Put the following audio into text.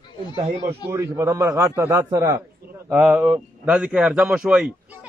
انتهایی مشکور چې په دمر غټ تعداد سره دا ځکه ارزه شوی.